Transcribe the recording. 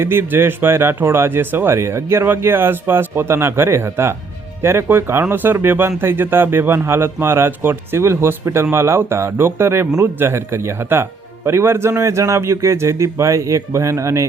જયદીપ જયેશભાઈ રાઠોડ આજે સવારે 11 વાગ્યા આસપાસ પોતાના ઘરે હતા, ત્યારે કોઈ કારણોસર બેભાન થઈ જતા બેભાન હાલતમાં રાજકોટ સિવિલ હોસ્પિટલમાં લાવતા ડોક્ટરે મૃત જાહેર કર્યા હતા. પરિવારજનોએ જણાવ્યું કે જયદીપભાઈ એક બહેન અને